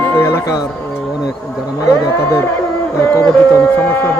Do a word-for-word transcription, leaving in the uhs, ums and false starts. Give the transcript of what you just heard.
এই এলাকার অনেক যারা মারা যায় তাদের কবর দিতে অনেক সমস্যা।